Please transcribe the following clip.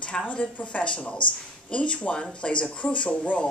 Talented professionals. Each one plays a crucial role.